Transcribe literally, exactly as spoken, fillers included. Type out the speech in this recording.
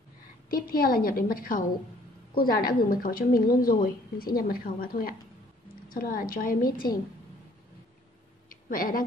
Tiếp theo là nhập đến mật khẩu. Cô giáo đã gửi mật khẩu cho mình luôn rồi, mình sẽ nhập mật khẩu vào thôi ạ. Sau đó là join meeting. Vậy là đăng.